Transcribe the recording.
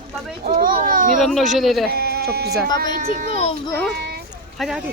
Mira'nın ojeleri. Çok güzel. Baba etik mi oldu? Hadi hadi.